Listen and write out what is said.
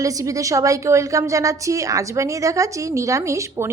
রেসিপিতে সবাইকে welcome জানাচ্ছি। আজ বানিয়ে দেখাচ্ছি নিরামিষ পনির।